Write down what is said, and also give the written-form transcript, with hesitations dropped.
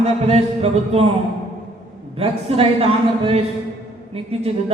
ఆంధ్రప్రదేశ్ ప్రభుత్వం డ్రగ్స్ రహిత ఆంధ్రప్రదేశ్ తీర్చిదిద్దాలి.